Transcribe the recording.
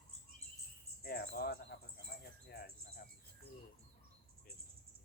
แท้บ่นะครับเพิ่นก็มาเฮ็ดแท้อยู่นะครับนี่คือ เป็น